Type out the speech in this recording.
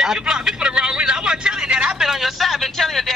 You blocked me for the wrong reason. I want to tell you that. I've been on your side. I've been telling you that.